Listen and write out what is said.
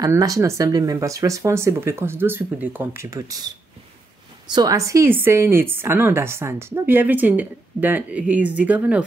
And National Assembly members responsible, because those people, they contribute. So as he is saying it, I don't understand. Not be everything that he is the governor of.